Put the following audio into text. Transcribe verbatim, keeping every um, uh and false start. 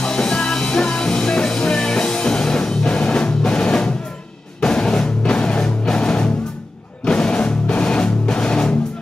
Of lifetime memory.